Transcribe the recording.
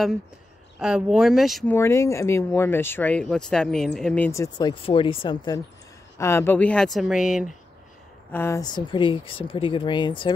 a warmish morning. I mean, warmish, right? What's that mean? It means it's like 40 something. But we had some rain, some pretty good rain. So